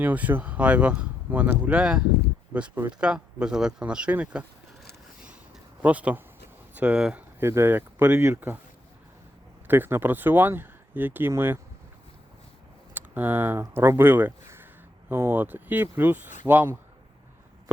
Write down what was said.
Ось Айва у мене гуляє без повідка, без електронашийника. Просто це йде як перевірка тих напрацювань, які ми робили. От. І плюс вам.